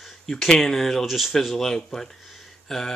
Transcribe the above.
You can, and it'll just fizzle out, but